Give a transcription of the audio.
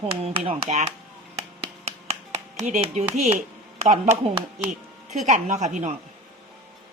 หุงพี่น้องจ้า ที่เด็ดอยู่ที่ตอนบักหุงอีกคือกันเนาะค่ะพี่น้อง